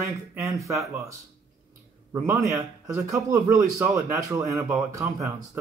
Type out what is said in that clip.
Strength and fat loss. Rehmannia has a couple of really solid natural anabolic compounds. The